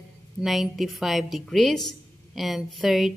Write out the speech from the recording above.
95 degrees and 30.